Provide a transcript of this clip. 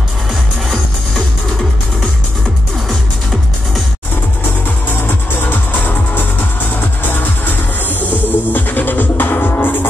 (no speech)